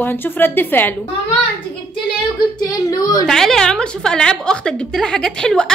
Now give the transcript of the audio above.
وهنشوف رد فعله. ماما انت جبت لي إيه وجبت إيه اللولو؟ تعالى يا عمر شوف العاب أختك، جبت لها حاجات حلوة.